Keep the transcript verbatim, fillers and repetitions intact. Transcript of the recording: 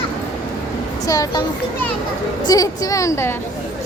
ചേട്ടൻ, ചേച്ചി വേണ്ടേ?